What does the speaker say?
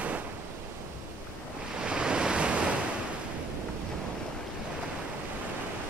(no speech)